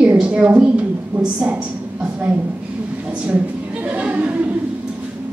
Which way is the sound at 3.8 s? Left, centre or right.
Centre.